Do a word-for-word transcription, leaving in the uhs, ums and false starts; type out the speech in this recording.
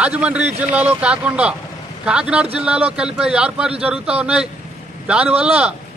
రాజమండ్రి జిల్లాలో కాకుండా కాకినాడ జిల్లాలో కలిపే ఏర్పాట్లు జరుగుతూ ఉన్నాయి. దానివల్ల